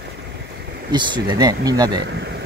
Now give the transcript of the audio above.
一種でね、みんなで。